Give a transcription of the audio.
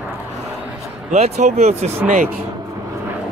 Let's hope it's a snake.